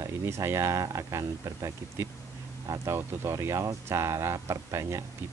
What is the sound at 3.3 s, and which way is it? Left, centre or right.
Speech, right.